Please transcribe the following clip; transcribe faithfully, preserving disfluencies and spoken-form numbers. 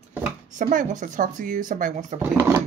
Somebody wants to talk to you. Somebody wants to please you.